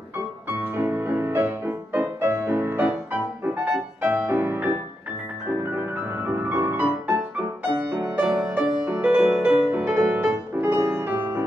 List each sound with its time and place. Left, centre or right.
0.5 s music: right
2.9 s music: centre